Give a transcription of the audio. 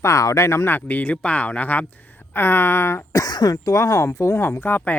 เปล่าได้น้ำหนักดีหรือเปล่านะครับ ตัวหอมฟุ้งหอม98